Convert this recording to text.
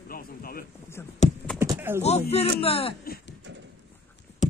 Bravo Samet abi. Aferin be.